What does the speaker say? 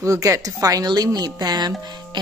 We'll get to finally meet them.